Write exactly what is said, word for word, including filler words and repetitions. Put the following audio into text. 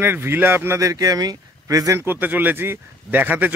Villa আপনাদেরকে আমি present করতে চলেছি, দেখাতে।